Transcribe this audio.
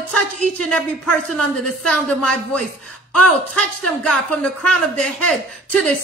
Touch each and every person under the sound of my voice. Oh, touch them, God, from the crown of their head to the